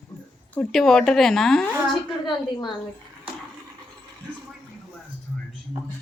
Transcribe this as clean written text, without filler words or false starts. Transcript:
ఉట్టి వాటరేనా? చిక్కుడుకాయలు తీ మాన్వి.